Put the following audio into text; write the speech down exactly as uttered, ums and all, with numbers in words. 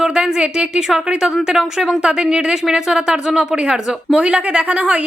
জোর দেন যে এটি একটি সরকারি তদন্তের অংশ এবং তাদের নির্দেশ মেনে চলা তার জন্য অপরিহার্য। মহিলাকে দেখানো হয়।